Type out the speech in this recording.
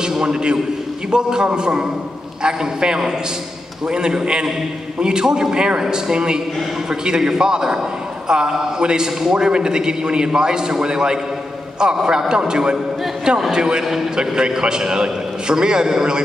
You wanted to do. You both come from acting families who are in the, and when you told your parents, namely for Keither, your father, were they supportive and did they give you any advice, or were they like, oh crap, don't do it, don't do it? It's a great question. I like that question. For me, I didn't really